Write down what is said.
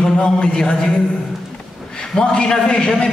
Non et dire adieu. Moi qui n'avais jamais